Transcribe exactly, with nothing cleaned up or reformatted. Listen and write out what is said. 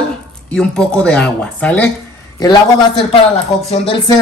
Y un poco de agua, ¿sale? El agua va a ser para la cocción del cerdo.